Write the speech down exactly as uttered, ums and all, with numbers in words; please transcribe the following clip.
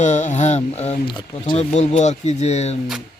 হ্যাঁ, উম, প্রথমে বলবো আর কি যে উম,